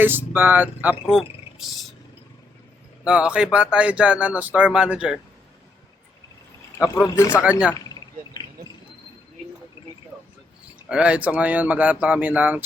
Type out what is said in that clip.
But approves. No, okay ba tayo dyan, ano, store manager? Approve din sa kanya. Alright, so ngayon maghanap na kami ng